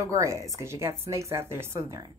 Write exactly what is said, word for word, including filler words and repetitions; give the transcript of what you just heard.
Grass, 'cause you got snakes out there slithering.